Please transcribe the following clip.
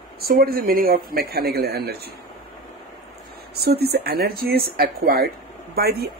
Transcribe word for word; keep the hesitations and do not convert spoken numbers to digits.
So what is the meaning of mechanical energy? So this energy is acquired by the